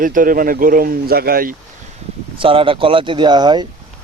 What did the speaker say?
ভিতরে মানে গরম জায়গায় চারাটা কলাতে দেওয়া হয়।